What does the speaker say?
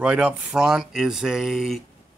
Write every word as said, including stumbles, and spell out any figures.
Right up front is a